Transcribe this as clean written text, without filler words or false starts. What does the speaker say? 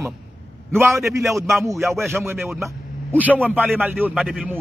m. Nou pa wè depi lè Odma mouri a, ou wè jan m renmen Odma? Ou janm wè m pale mal de Odma depi l mouri?